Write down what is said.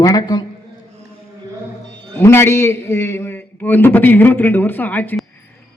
வணக்கம். முன்னாடி இப்போ வந்து பார்த்தீங்கன்னா 22 வருஷம் ஆச்சு.